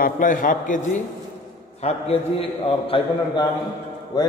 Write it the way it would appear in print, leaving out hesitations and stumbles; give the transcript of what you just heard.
Apply half kg or 500 gram.